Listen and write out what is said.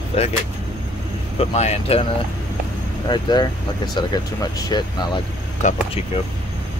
I get put my antenna right there. Like I said, I got too much shit and I like Topo Chico.